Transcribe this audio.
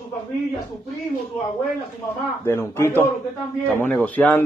Su familia, su primo, su abuela, su mamá. Del Junquito. Mayor, usted también. Estamos negociando.